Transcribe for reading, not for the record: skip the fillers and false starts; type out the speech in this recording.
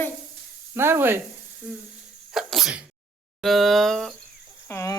नाही वय. तर.